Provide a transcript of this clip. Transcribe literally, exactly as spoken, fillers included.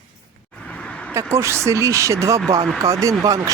Також в селі ще два банка. Один банк.